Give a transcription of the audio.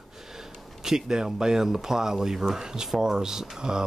Kickdown band apply lever as far as